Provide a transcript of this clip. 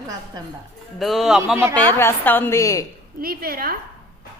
దో అమ్మమ్మ పేరు రాస్తా ఉంది. నీ పేరా?